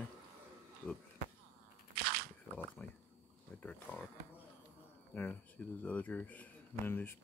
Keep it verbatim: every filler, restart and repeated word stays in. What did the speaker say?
Oops. I fell off my, my dirt tower. There, see the villagers, and then these.